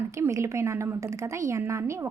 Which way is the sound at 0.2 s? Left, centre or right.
Right.